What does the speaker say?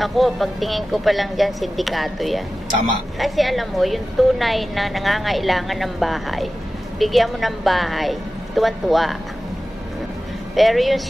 Ako, pagtingin ko pa lang dyan, sindikato yan. Tama. Kasi alam mo, yung tunay na nangangailangan ng bahay, bigyan mo ng bahay, tuwan-tuwa. Pero yung